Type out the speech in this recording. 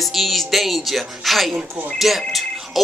Ease danger, height, depth.